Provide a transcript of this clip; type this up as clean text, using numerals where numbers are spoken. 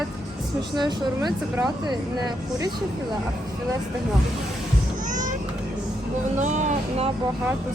Смачної шаурми — це брати не куряче філе, а філе стегна. Бо воно набагато.